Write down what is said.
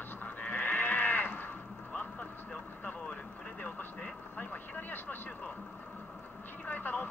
したね。ワンタッチで送ったボール、胸で落として最後は左足のシュート、切り替えたの。